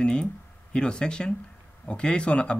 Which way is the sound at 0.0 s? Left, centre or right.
Centre.